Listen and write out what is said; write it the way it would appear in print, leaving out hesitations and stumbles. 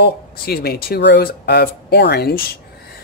Excuse me, 2 rows of orange.